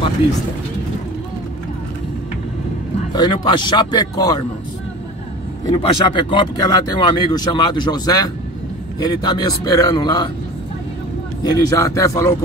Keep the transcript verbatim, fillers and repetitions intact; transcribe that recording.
Pra pista. Tô indo pra Chapecó, irmãos. Indo pra Chapecó porque lá tem um amigo chamado José. Ele tá me esperando lá. Ele já até falou comigo.